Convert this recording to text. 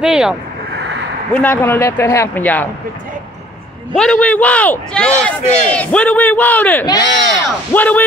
Them. We're not going to let that happen, y'all. What do we want? Justice. When do we want it? Now. What do we